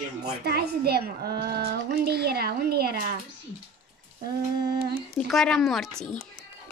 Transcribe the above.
Stai să vedem. Unde era? Unde era? Nicoara morții.